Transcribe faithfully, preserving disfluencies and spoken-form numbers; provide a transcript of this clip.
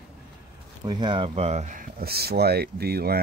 We have uh, a slight delamination.